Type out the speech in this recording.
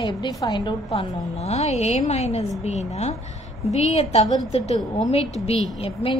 எப்படி find out பண்ணோம்னா, ஏ minus பினா பியை தவிர்த்துட்டு ஒமிட் பி. எப்பவுமே.